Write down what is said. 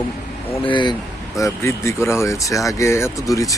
অনেক বৃদ্ধি করা হয়েছে। আগে এত দূরই ছিল।